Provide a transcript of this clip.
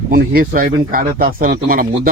म्हणून हे सोयाबीन काढत असताना तुम्हाला मुद्दा.